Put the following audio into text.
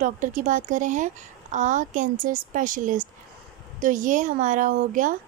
Doctor की बात कर रहे हैं? आ कैंसर स्पेशलिस्ट। तो ये हमारा हो गया।